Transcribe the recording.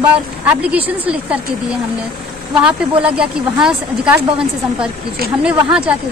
बार applications लिख करके दिए हमने, वहाँ पे बोला गया कि वहाँ विकास भवन से संपर्क कीजिए। हमने वहाँ जाके।